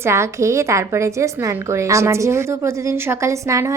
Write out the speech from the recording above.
চা খেয়ে তারপরে যে স্নান করে আমার যেহেতু প্রতিদিন সকালে স্নান হয়।